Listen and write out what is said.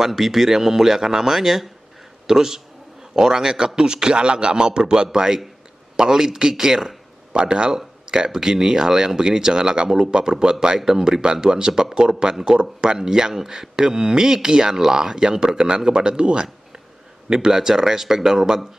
Bibir yang memuliakan namanya. Terus orangnya ketus, galak, nggak mau berbuat baik, pelit, kikir. Padahal kayak begini, hal yang begini, janganlah kamu lupa berbuat baik dan memberi bantuan, sebab korban-korban yang demikianlah yang berkenan kepada Tuhan. Ini belajar respect dan hormat.